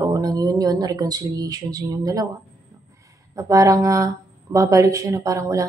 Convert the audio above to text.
Ng union, reconciliation sa inyong dalawa. Na parang babalik siya na parang walang